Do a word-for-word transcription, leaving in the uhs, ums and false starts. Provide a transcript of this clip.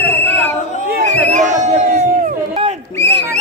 सभी लोग अपनी अपनी सीट्स ले लें।